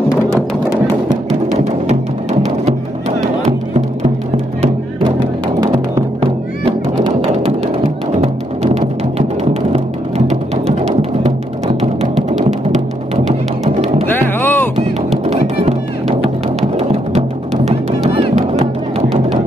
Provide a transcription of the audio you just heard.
जय हो।